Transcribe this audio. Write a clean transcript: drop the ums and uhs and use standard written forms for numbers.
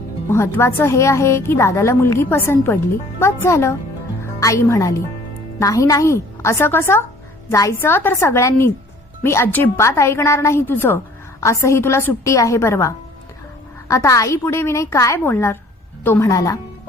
महत्वाचं हे आहे की दादाला मुलगी पसंत पडली, बस झालं. आई म्हणाली, नाही नाही, असं कसं? जायचं तर सगळ्यांनी. मी अजिबात ऐकणार नाही तुझं. असंही तुला सुट्टी आहे परवा. आता आई पुढे विनय काय बोलणार? तो म्हणाला.